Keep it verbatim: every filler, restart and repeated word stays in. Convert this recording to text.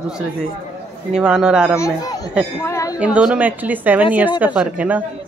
दूसरे से, निवान और आरम में। इन दोनों में actually seven years का फ़र्क है ना।